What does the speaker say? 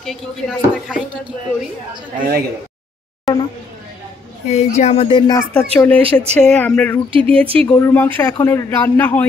কে কি কি নাস্তা খাই, কি কি করি। এই যে আমাদের নাস্তা চলে এসেছে, আমরা রুটি দিয়েছি, গরুর মাংস এখনো রান্না হয়।